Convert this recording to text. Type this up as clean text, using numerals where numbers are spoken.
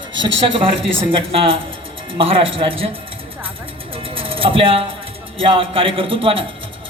शिक्षक भारती संघटना महाराष्ट्र राज्य आपल्या या कार्यकर्तृत्वानं.